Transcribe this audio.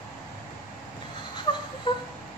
(no speech)